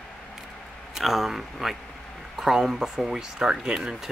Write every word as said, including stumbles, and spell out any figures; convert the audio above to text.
um, like Chrome before we start getting into